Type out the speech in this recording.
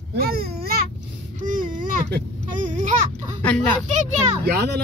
अल्लाह अल्लाह अल्लाह। याद।